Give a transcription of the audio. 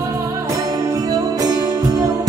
Yêu đi yêu.